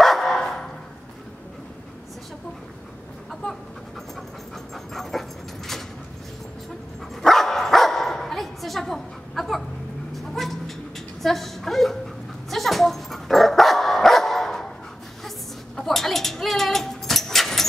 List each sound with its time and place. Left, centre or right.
0.0 s dog: centre
4.7 s dog: centre
7.2 s dog: centre
10.1 s a sound: centre
12.4 s dog: centre
15.2 s a sound: centre